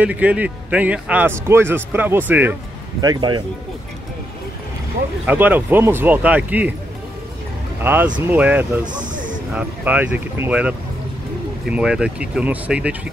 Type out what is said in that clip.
Ele que ele tem as coisas pra você. Pegue, baiano. Agora vamos voltar aqui às moedas. Rapaz, aqui tem moeda aqui que eu não sei identificar.